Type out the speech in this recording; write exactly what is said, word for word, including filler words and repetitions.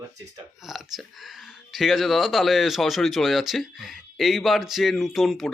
চেষ্টা করব। আচ্ছা, ঠিক আছে দাদা, তাহলে সরাসরি চলে যাচ্ছি। এইবার যে নতুন।